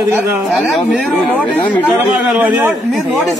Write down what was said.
మీరు నోటీస్.